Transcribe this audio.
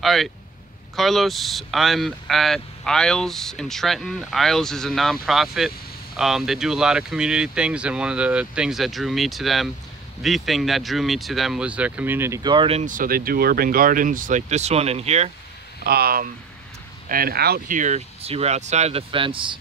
All right, Carlos, I'm at ISLES in Trenton. ISLES is a nonprofit. They do a lot of community things, and one of the things that drew me to them, the thing that drew me to them was their community garden. So they do urban gardens like this one in here. And out here, see, we're outside of the fence.